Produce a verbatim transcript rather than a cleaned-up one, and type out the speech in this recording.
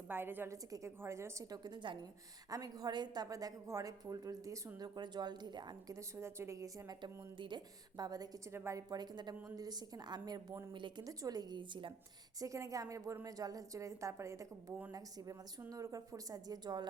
বাইরে জল ঢালছে, কে কে ঘরে জল সেটাও কিন্তু জানিও। আমি ঘরে তারপর দেখো ঘরে ফুল টুল দিয়ে সুন্দর করে জল ঢেলে আমি কিন্তু সোজা চলে গিয়েছিলাম একটা মন্দিরে। বাবাদের কিছুটা বাড়ি পরে কিন্তু একটা মন্দিরে, সেখানে আমি আর বোন মিলে কিন্তু চলে গিয়েছিলাম। সেখানে গিয়ে আমি আর বোন মিলে জল ঢালতে চলে গেছি। তারপরে এই দেখো বোন এক শিবের মধ্যে সুন্দর করে ফুল সাজিয়ে জল।